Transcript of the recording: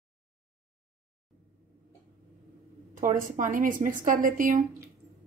थोड़े से पानी में इस मिक्स कर लेती हूँ।